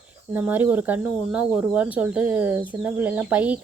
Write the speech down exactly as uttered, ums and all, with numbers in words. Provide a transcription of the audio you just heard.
இந்த மாதிரி ஒரு கன்று ஊன்னா ஒரு ரூபான்னு சொல்லிட்டு சின்ன பிள்ளைலாம் பை.